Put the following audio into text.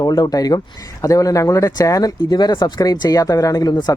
Sold out ആയിരിക്കും. അതേപോലെ ഞങ്ങളുടെ ചാനൽ ഇതുവരെ സബ്സ്ക്രൈബ് ചെയ്യാത്തവരാണെങ്കിൽ ഒന്ന്.